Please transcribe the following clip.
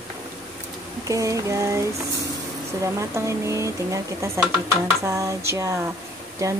Oke guys, sudah matang ini, tinggal kita sajikan saja. Jangan